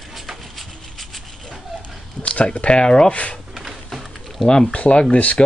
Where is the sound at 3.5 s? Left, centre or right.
Centre.